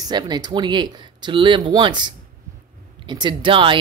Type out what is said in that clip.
And 28, to live once and to die.